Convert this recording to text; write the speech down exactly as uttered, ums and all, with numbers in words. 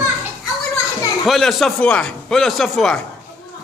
أول واحد. هنا صف واحد، هنا صف واحد.